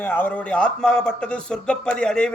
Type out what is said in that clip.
அவருடைய ஆத்மாகப்பட்டது சொர்க்கப்பதி அடைய.